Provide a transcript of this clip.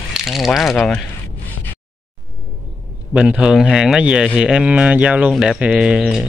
Nắng quá bà con à. Bình thường hàng nó về thì em giao luôn, đẹp thì.